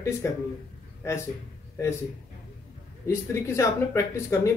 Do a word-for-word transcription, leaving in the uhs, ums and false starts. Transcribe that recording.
Practice करनी है, ऐसे ऐसे इस तरीके से आपने प्रैक्टिस करनी है।